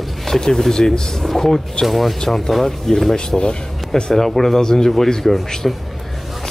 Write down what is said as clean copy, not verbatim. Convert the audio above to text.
Çekebileceğiniz kocaman çantalar 25 dolar. Mesela burada az önce valiz görmüştüm.